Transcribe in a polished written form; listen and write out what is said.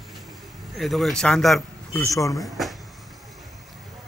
ये देखो एक शानदार फुल स्टोन में।